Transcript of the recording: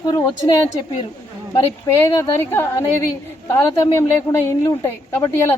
వచ్చినాయని చెప్పారు. మరి పేద ధనిక అనేది తారతమ్యం లేకుండా ఇండ్లు ఉంటాయి కాబట్టి ఇలా.